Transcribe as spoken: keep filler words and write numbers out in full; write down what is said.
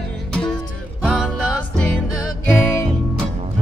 Just a pawn lost in the game.